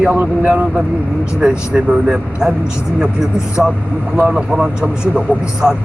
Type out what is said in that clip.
Amına Leonardo da Vinci de işte böyle her gün çizim yapıyor. 3 saat uykularla falan çalışıyor da o bir saat.